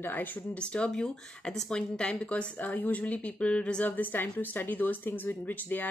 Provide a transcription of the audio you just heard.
I shouldn't disturb you at this point in time, because usually people reserve this time to study those things in which they are.